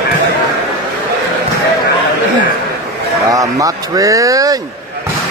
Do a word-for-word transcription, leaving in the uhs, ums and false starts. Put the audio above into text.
បាទ ម៉ាត់ឆ្វេង។